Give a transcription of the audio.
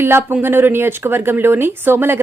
జిల్లా పుంగనూరు నియోజకవర్గంలోని సోమల.